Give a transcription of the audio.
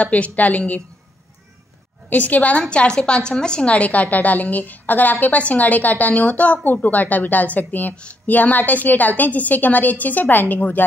Paste डालेंगे। इसके बाद हम 4 से 5 चम्मच सिंगाड़े का आटा डालेंगे। अगर आपके पास सिंगाड़े का आटा नहीं हो तो आप कूटू का आटा भी डाल सकती हैं। ये हम आटा इसलिए डालते हैं जिससे कि हमारी अच्छे से बाइंडिंग हो जाए।